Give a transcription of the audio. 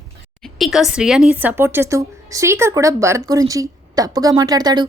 ఇక శ్రియని సపోర్ట్ చేస్తూ శ్రీకర్ కూడా భరత్ గురించి తప్పుగా మాట్లాడతాడు.